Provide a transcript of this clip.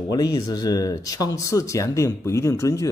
我的意思是，强词鉴定不一定准确。